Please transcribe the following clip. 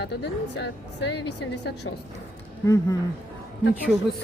Одиниця, це 86. Угу. Нічого.